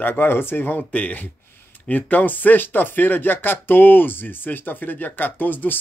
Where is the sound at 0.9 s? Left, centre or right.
Left.